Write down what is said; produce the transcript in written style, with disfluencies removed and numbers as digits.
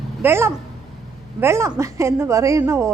വെള്ളം വെള്ളം എന്ന് പറയുന്ന.